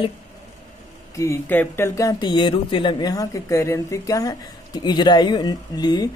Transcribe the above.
की कैपिटल क्या है? तो यरूशलेम। यहाँ की करेंसी क्या है? तो इजरायली।